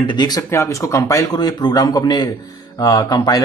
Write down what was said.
देख सकते हैं आप। इसको कंपाइल करो, ये प्रोग्राम को अपने कंपाइलर।